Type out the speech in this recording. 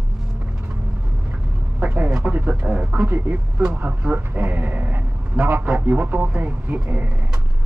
はい、本日、9時1分発、長門湯本温泉駅、